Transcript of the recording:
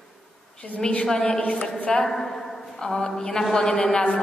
Že zmýšľanie ich srdca je naklonené na zlo.